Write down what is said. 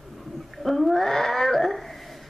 What?